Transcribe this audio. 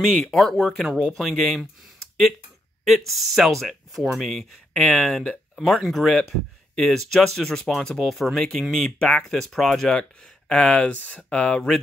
Me, artwork in a role-playing game, it sells it for me. And Martin Gripp is just as responsible for making me back this project as